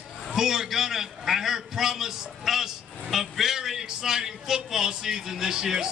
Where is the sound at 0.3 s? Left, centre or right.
Centre.